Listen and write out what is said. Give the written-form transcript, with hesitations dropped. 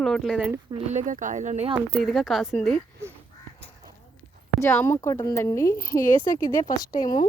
లోటు లేదండి, ఫుల్గా కాయలు ఉన్నాయి, అంత ఇదిగా కాసింది. జామ ఒకటి ఉందండి, వేసాక ఇదే ఫస్ట్ టైము.